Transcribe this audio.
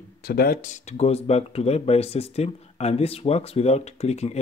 So that it goes back to the BIOS system, and this works without clicking